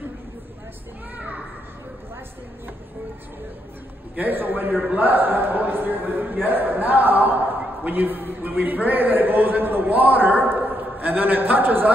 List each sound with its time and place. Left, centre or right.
1.1 s children playing: right
4.1 s a man's voice: right